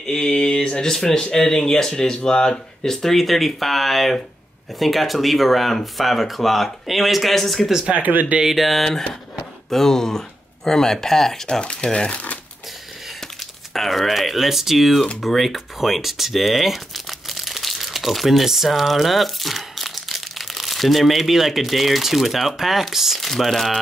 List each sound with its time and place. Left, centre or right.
0.0 s speech: centre
7.9 s speech: right
8.4 s speech: centre
11.4 s speech: centre
13.4 s speech: centre